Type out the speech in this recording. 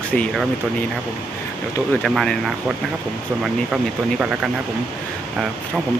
4แล้วก็มีตัวนี้นะครับผมเดี๋ยวตัวอื่นจะมาในอนาคตนะครับผมส่วนวันนี้ก็มีตัวนี้ก่อนแล้วกันนะครับผม ช่องผม